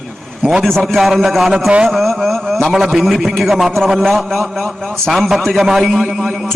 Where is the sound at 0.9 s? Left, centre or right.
Centre.